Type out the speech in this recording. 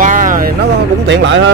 Nó cũng tiện lợi hơn.